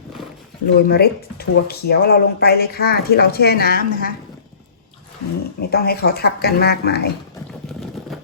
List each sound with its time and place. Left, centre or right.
0.8 s speech: left
5.5 s speech: left
7.7 s a sound: centre